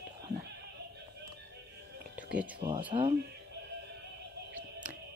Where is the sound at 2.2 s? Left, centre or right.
Centre.